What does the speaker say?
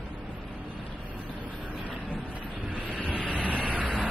(no speech)